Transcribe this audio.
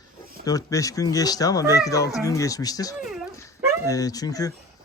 4-5 gün geçti ama belki de 6 gün geçmiştir. Çünkü